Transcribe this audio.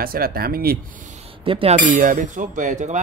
Sẽ là 80.000. Tiếp theo thì bên shop về cho các bác.